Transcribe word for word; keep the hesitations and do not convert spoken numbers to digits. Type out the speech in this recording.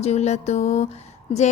రాజులతో.